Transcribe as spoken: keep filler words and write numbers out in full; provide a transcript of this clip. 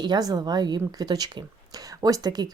Я заливаю їм квіточки. Ось такий.